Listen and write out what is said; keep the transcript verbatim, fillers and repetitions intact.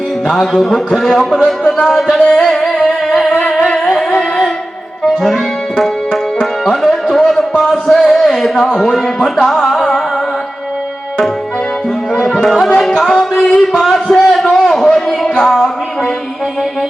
નાગ મુખરે અમૃત ના જડે અને ચોર પાસે ના હોય ભંડાર અને કામી પાસે નો હોય કામિની.